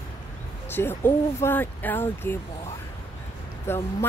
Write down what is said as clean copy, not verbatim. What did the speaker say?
Jehovah El Gibbor, the